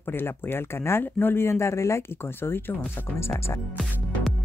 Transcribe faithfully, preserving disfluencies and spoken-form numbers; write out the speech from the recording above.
Por el apoyo al canal. No olviden darle like y con esto dicho vamos a comenzar.